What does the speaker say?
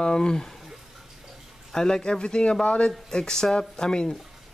I like everything about it except, I mean,